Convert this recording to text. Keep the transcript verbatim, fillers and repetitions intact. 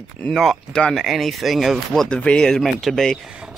Not done anything of what the video is meant to be.